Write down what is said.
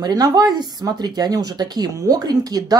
Мариновались, смотрите, они уже такие мокренькие, да.